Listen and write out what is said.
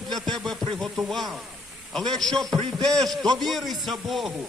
Для тебе приготував. Але якщо прийдеш, довіришся Богу.